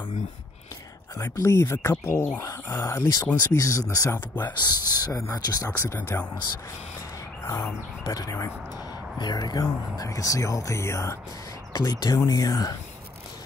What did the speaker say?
And I believe a couple, at least one species in the southwest, not just Occidentalis. But anyway, there we go. You can see all the Claytonia.